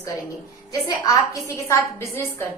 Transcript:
करेंगे। जैसे आप किसी के साथ बिजनेस करते।